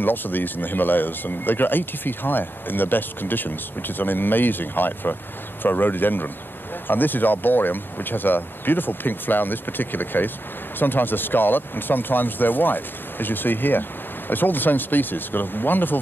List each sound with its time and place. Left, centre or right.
0.0 s speech: left